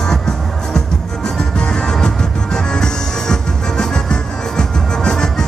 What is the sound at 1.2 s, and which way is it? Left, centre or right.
Music, centre.